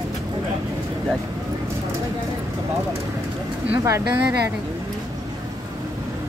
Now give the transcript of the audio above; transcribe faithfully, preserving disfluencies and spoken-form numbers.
నువ్వు పడ్డమే డాడీ.